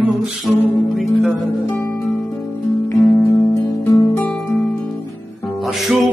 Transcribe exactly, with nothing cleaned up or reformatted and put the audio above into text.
Súplica. A chuva.